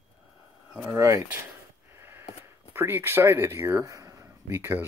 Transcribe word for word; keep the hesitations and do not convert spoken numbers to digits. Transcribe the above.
All right, pretty excited here because